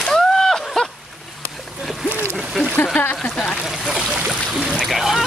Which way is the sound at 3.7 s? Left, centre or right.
Centre.